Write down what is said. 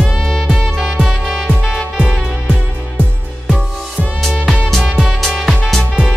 (no speech)